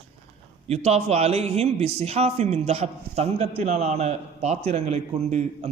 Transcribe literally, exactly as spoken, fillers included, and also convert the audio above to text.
யுத்தாஃபு அலைஹிம் பி சிஹாஃபி மின் தஹப், தங்கத்தினாலான பாத்திரங்களை கொண்டு.